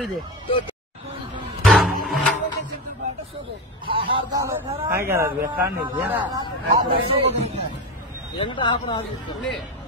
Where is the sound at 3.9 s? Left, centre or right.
Centre.